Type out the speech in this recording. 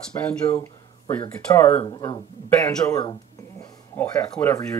Banjo or your guitar or banjo or, oh heck, whatever you're